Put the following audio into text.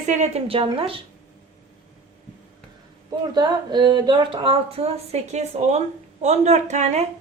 Bezeledim canlar. Burada 4, 6, 8, 10, 14 tane.